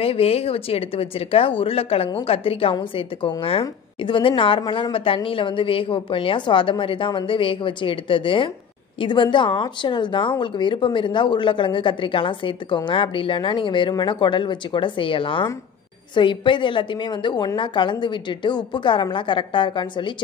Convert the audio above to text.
வேக வச்சு எடுத்து வச்சுருக்க உருளைக்கிழங்கும் கத்திரிக்காயும் சேர்த்துக்கோங்க. இது வந்து நார்மலாக நம்ம தண்ணியில் வந்து வேக வைப்போம் இல்லையா, ஸோ அதை மாதிரி தான் வந்து வேக வச்சு எடுத்தது. இது வந்து ஆப்ஷனல் தான். உங்களுக்கு விருப்பம் இருந்தால் உருளைக்கிழங்கு கத்திரிக்காய்லாம் சேர்த்துக்கோங்க. அப்படி இல்லைன்னா நீங்கள் வெறுமனே குடல் வச்சு கூட செய்யலாம். ஸோ இப்போ இது எல்லாத்தையுமே வந்து ஒன்றா கலந்து விட்டுட்டு உப்பு காரம்லாம் கரெக்டாக இருக்கான்னு சொல்லி